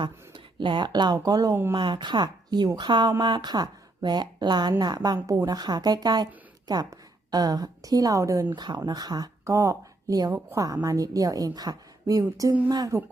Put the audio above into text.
และเราก็ลงมาค่ะ หิวข้าวมากค่ะ แวะร้านนะบางปูนะคะ ใกล้ๆกับ ที่เราเดินเขานะคะ ก็เลี้ยวขวามานิดเดียวเองค่ะ วิวจึ้งมากทุก